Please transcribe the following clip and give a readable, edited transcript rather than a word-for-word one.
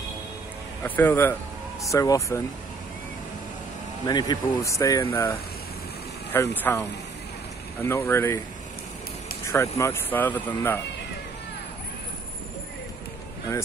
I feel that so often many people will stay in their hometown and not really tread much further than that. And it